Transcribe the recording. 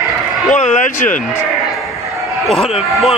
What a legend! What a